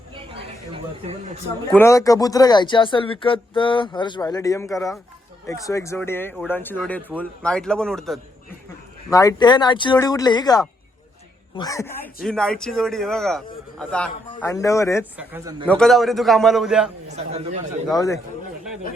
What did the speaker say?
कुणाला कबूतर घ्यायचे असेल विकत तर हर्ष भाईला डीएम करा. 101 जोडी आहे, उडानची जोडी आहेत फुल. नाईटला पण उडतात. नाईट हे नाईटची जोडी कुठली? ही का? ही नाईटची जोडी आहे बघा. आता अंड्यावर आहेत. नको जाऊ रे तू कामाला उद्या, जाऊ दे.